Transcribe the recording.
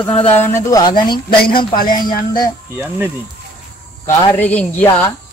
තන දාගන්න නැතුව ආගනින් දැන් නම් ඵලයන් යන්න. කියන්නේ ඉතින්. කාර් එකෙන් ගියා.